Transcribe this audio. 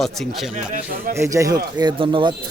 আছি ইনশাল্লাহ। এই যাই হোক, ধন্যবাদ।